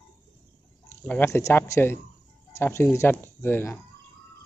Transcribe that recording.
গাছে চাপ চিংড়ি চাটতে দেয় না।